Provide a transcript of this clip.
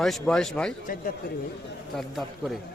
বয়স ভাই? চার দাঁত করে ভাই। চার দাঁত করে।